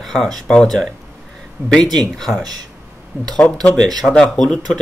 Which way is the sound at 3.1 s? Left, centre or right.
Right.